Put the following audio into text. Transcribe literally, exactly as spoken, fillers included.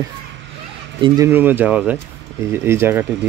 Engine রুমে যাওয়া যায় এই এই জায়গাটি দিয়ে।